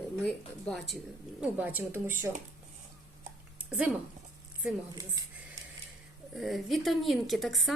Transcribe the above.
Ми бачимо, тому що зима в нас. Вітамінки так само.